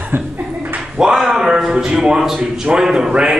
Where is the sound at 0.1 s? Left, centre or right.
Right.